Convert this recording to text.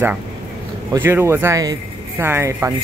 这样，我觉得如果再翻。